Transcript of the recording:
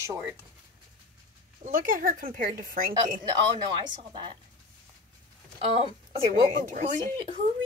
Short. Look at her compared to Frankie. No, oh no, I saw that. Okay, who were